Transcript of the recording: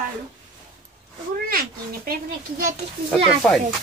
Το γουρουνάκι είναι, πρέπει να κυλιέται στις Θα το φάει.